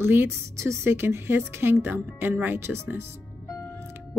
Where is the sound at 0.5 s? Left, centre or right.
Right.